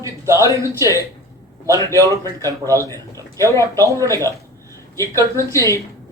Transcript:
దారి నుంచే మన డెవలప్మెంట్ కనపడాలని నేను అంటాను. కేవలం టౌన్లోనే కాదు, ఇక్కడి నుంచి.